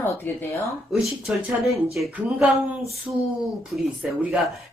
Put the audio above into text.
어떻게 돼요? 의식 절차는 이제 금강수 불이 있어요. 우리가.